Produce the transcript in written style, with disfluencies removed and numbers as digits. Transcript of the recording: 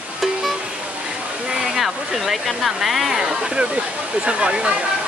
แรงอ่ะ พูดถึงอะไรกันน่ะแม่ ดูดิไปชะงอยขึ้นมาเนี่ย